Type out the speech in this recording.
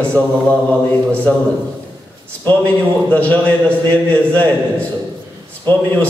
Sallallahu alejhi ve sellem. Spominju da žele da slijede zajednicu. Spominju.